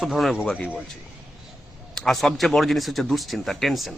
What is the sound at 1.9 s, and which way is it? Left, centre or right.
Speech, centre.